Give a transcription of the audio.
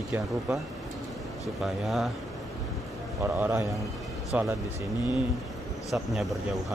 Sedemikian rupa supaya orang-orang yang sholat di sini safnya berjauhan.